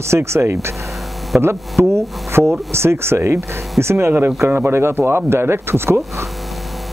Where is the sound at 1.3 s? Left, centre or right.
Right.